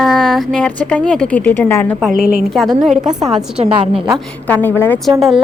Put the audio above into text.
നേർച്ചക്കഞ്ഞിയൊക്കെ കിട്ടിയിട്ടുണ്ടായിരുന്നു പള്ളിയിൽ. എനിക്കതൊന്നും എടുക്കാൻ സാധിച്ചിട്ടുണ്ടായിരുന്നില്ല, കാരണം ഇവളെ വെച്ചുകൊണ്ട്.